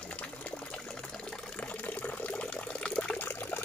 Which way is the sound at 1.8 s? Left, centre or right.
Left.